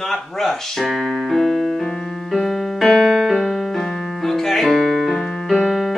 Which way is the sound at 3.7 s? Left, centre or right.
Centre.